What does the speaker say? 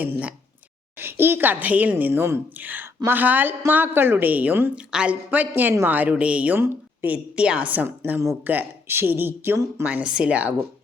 എന്ന്. ഈ കഥയിൽ നിന്നും മഹാത്മാക്കളുടെയും അല്പജ്ഞന്മാരുടെയും വ്യത്യാസം നമുക്ക് ശരിക്കും മനസ്സിലാകും.